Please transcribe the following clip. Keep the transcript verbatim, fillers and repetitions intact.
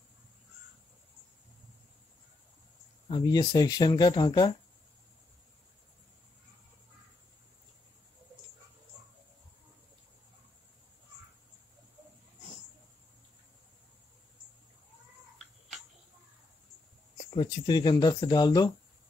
अब ये सेक्शन का टाँका इसको अच्छी तरीके अंदर से डाल दो।